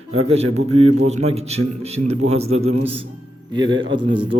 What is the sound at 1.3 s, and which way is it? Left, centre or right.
A man's voice, right.